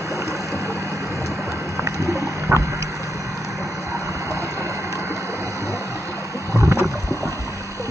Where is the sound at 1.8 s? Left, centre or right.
Right.